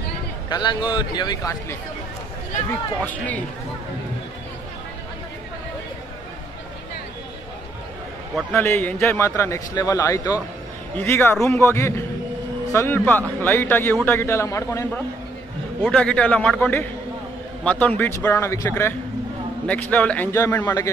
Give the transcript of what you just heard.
Calangute heavy costly. Heavy costly. ಒಟ್ನಲ್ಲಿ enjoy ಮಾತ್ರ next level ಆಯಿತು. ಇದೀಗ ರೂಮ್ಗೆ ಹೋಗಿ ಸ್ವಲ್ಪ ಲೈಟಾಗಿ ಊಟ ಗೀಟ ಎಲ್ಲ ಮಾಡ್ಕೊಂಡೇನು ಬ್ರೋ, ಊಟ ಗೀಟ ಎಲ್ಲ ಮಾಡ್ಕೊಂಡು ಮತ್ತೊಂದು ಬೀಚ್ ಬರೋಣ ವೀಕ್ಷಕರೇ. Next level enjoyment ಮಾಡೋಕ್ಕೆ.